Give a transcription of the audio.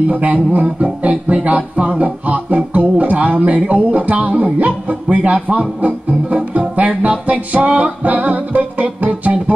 Then ain't we got fun, hot and cold time, any old time, yep, we got fun. There's nothing sure, the rich get rich and the poor.